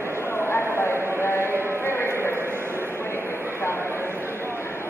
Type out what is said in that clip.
Accolade today, very impressive.